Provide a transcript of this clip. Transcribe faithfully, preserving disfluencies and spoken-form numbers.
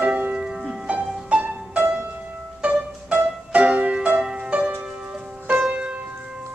(no speech)